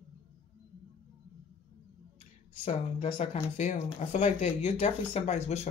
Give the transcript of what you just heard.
So that's how I kind of feel. I feel like that you're definitely somebody's wish.